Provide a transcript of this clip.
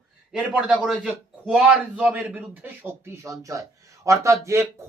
এরপর দেখো রয়েছে খোয়ারিজমের বিরুদ্ধে শক্তি সঞ্চয়, অর্থাৎ যে